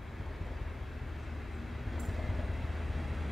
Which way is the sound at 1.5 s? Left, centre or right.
Centre.